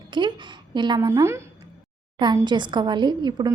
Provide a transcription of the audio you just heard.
ఇలా మనం టర్న్ చేసుకోవాలి. ఇప్పుడు.